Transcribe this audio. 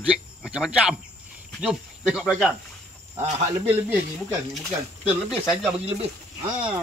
Macam-macam. Jom tengok belakang. Hak lebih-lebih ni bukan terlebih saja bagi lebih.